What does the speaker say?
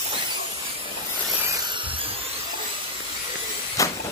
(no speech)